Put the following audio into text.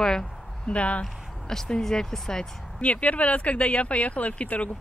Да. А что нельзя писать? Не, первый раз, когда я поехала в Петербург.